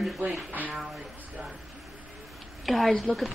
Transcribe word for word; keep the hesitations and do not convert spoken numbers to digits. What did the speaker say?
Blink, and now it's done. Guys, look at